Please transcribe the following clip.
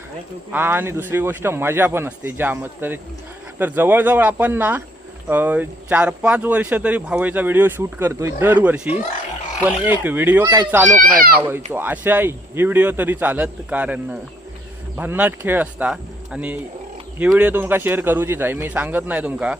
आणि दुसरी गोष्ट मजा पण असते जामच. तर जवळजवळ आपण ना 4-5 वर्ष तरी भावईचा व्हिडिओ शूट करतोय दरवर्षी, पण एक व्हिडिओ काय चालूक नाही भावायचो. अशा ही व्हिडिओ तरी चालत, कारण भन्नाट खेळ असता. आणि ही व्हिडिओ तुमका शेअर करूचीच आहे, मी सांगत नाही तुमका.